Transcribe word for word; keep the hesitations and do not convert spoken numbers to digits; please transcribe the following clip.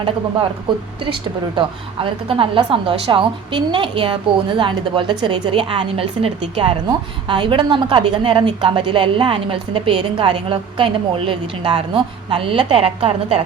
കൊണ്ടൊക്കെ പോകുമ്പോൾ അവർക്കൊക്കെ ഒത്തിരി ഇഷ്ടപ്പെടും കേട്ടോ. അവർക്കൊക്കെ നല്ല സന്തോഷമാവും. പിന്നെ പോകുന്നതാണ് ഇതുപോലത്തെ ചെറിയ ചെറിയ ആനിമൽസിന്റെ അടുത്തേക്കായിരുന്നു. ഇവിടെ നമുക്ക് അധികം നേരം നിൽക്കാൻ പറ്റില്ല. എല്ലാ ആനിമൽസിന്റെ പേരും കാര്യങ്ങളൊക്കെ അതിന്റെ മുകളിൽ എഴുതിയിട്ടുണ്ടായിരുന്നു. നല്ല തിരക്കായിരുന്നു. തിരക്ക്.